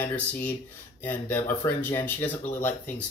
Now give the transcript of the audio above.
Seed. And our friend Jen, she doesn't really like things